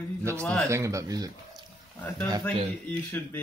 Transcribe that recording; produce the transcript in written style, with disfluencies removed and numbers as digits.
That's the thing about music. I don't think you should be.